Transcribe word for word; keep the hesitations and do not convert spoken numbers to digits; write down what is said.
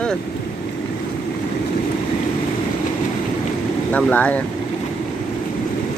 อ น้ำลายนะ